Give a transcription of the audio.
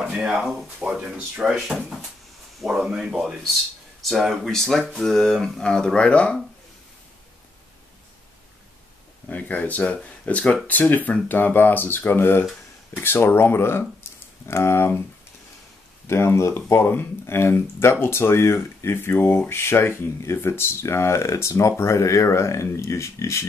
Now, by demonstration, what I mean by this. So we select the radar. Okay, so it's got two different bars. It's got an accelerometer down the bottom, and that will tell you if you're shaking, if it's an operator error and you